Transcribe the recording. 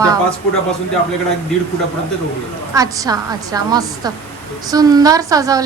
त्या 5 फुटापासून ते आपल्याकडे 1.5 फुटापर्यंत गौरी आहे. अच्छा, मस्त सुंदर सजवले.